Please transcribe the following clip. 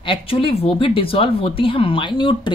Actually वो भी dissolve होती हैं माइन्यूट।